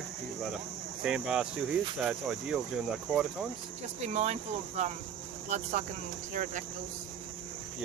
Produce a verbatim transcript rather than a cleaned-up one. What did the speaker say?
A lot of sandbars still here, so it's ideal during the quieter times. Just be mindful of um, blood-sucking pterodactyls.